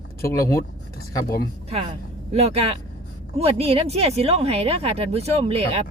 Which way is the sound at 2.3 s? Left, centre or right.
Right.